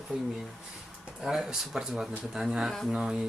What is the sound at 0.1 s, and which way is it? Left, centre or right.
Speech, centre.